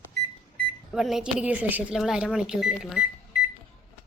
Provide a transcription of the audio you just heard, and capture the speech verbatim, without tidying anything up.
One eighty degree സെൽഷ്യസിൽ നമ്മൾ അരമണിക്കൂറിലിടണം.